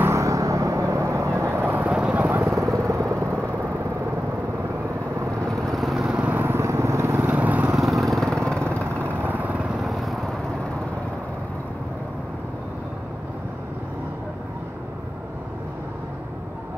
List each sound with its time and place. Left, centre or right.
0.0 s vehicle: right
1.9 s vehicle: centre
2.3 s vehicle: right
5.4 s vehicle: centre
6.0 s vehicle: right
6.4 s vehicle: right
7.2 s lawn mower: right
7.7 s vehicle: centre
8.5 s lawn mower: centre
9.0 s vehicle: right
9.7 s vehicle: centre